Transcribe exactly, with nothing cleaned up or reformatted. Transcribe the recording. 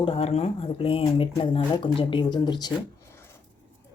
சூடு ஆறணும், அதுக்குள்ளேயும் வெட்டினதுனால கொஞ்சம் அப்படியே உதிர்ந்துருச்சு.